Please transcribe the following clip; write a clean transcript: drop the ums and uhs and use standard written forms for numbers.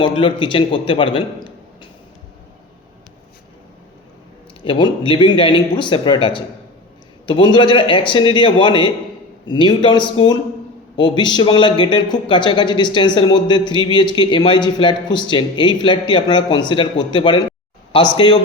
Modular kitchen করতে পারবেন এবং লিভিং ডাইনিং পুরো সেপারেট আছে। তো বন্ধুরা, যারা action area 1-এ new town school ও বিশ্ববাংলা গেটের খুব কাছাকাছি ডিস্টেন্সের মধ্যে 3 BHK MIG flat খুঁজছেন, এই ফ্ল্যাটটি আপনারা কনসিডার করতে পারেন। আজকে এই।